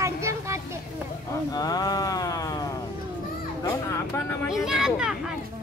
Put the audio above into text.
Panjang katiknya. Daun apa namanya Ini Bu? Apaan?